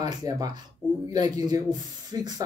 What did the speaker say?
Aba like nje ufixa.